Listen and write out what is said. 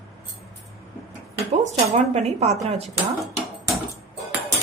இப்போது stove on பண்ணி பாத்திரம் வச்சுக்கலாம்.